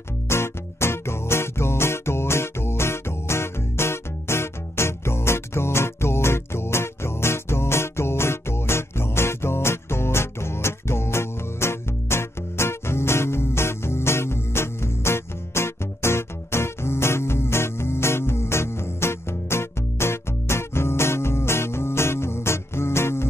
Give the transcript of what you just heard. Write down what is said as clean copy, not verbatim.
Da da doi doi doi. Da da doi doi da da doi doi da da doi doi doi.